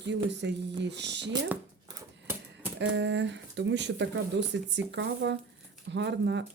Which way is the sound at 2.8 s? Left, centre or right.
Right.